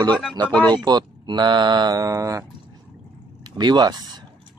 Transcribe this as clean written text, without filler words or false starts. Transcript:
Napulupot na biwas.